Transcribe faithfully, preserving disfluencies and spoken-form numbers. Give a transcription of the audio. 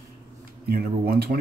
Unit number one twenty.